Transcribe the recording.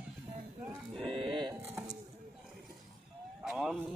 আমার।